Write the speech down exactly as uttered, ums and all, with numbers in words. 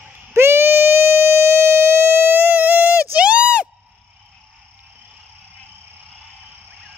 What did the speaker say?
Peachy!